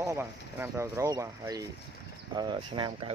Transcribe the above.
បាទឆ្នាំ00បាទហើយឆ្នាំ